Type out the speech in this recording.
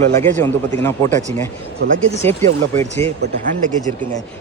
Luggage வந்து பார்த்தீங்கன்னா போட்டாச்சுங்க. So luggage சேஃப்டியாக உள்ளே போயிடுச்சு. But hand luggage இருக்குங்க.